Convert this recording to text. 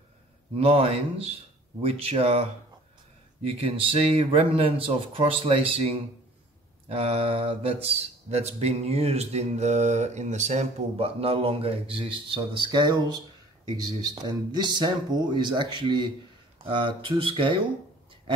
Nines, which you can see remnants of crosslacing that's been used in the sample but no longer exists. So the scales exist, and this sample is actually to scale.